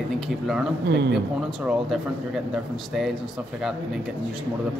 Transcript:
And keep learning. Like the opponents are all different. You're getting different styles and stuff like that, and then getting used more to the